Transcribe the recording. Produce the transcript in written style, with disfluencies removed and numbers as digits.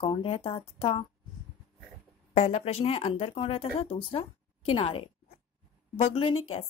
कौन रहता था? पहला प्रश्न है अंदर कौन रहता था, दूसरा किनारे। बगुले ने कैसे